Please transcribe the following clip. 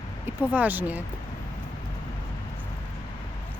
I poważnie.